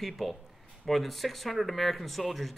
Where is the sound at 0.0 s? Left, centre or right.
Centre.